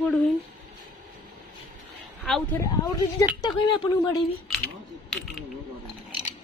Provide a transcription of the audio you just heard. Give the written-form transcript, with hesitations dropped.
ବଡ଼। ଆଉ ଥରେ, ଆହୁରି ଯେତେ କହିବେ ଆପଣଙ୍କୁ ବାଡ଼େଇବି।